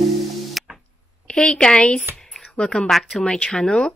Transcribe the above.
Hey guys! Welcome back to my channel.